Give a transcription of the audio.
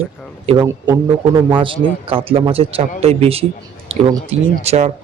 এবং অন্য কোনো মাছ নেই, কাতলা মাছের চাপটাই বেশি। এবং 3, 4।